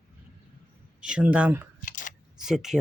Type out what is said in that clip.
Şundan söküyor.